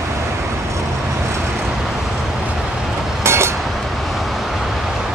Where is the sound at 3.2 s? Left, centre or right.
Right.